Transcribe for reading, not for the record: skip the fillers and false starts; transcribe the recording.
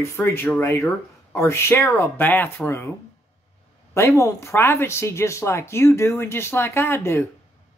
Refrigerator or share a bathroom. They want privacy just like you do and just like I do.